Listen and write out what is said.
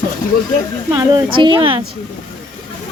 মাগো, চিংড়ি মাছ।